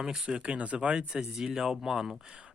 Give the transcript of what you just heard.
Коміксу, який називається "Зілля обману".